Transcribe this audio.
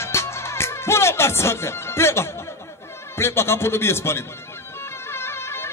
Pull up that song there. Play it back. Play it back and put the bass on it.